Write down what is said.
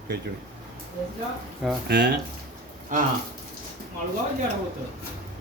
കഴിച്ചോളി. ആ. ആ.